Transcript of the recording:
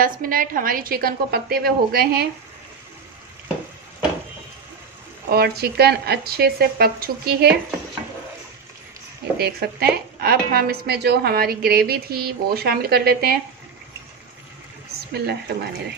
10 minute हमारी chicken को पकते हुए हो गए हैं और चिकन अच्छे से पक चुकी है, ये देख सकते हैं। अब हम इसमें जो हमारी ग्रेवी थी वो शामिल कर लेते हैं। बिस्मिल्लाहिर्रहमानिर्रहीम।